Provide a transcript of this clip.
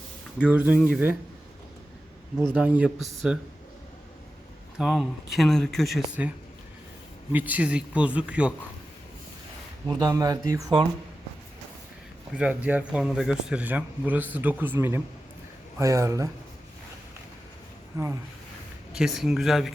Gördüğün gibi buradan yapısı, tamam mı? Kenarı köşesi bir çizik bozuk yok. Buradan verdiği form güzel. Diğer formu da göstereceğim. Burası 9 milim ayarlı. Ha. Keskin güzel bir.